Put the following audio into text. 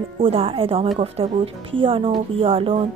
او در ادامه گفته بود پیانو، ویولون.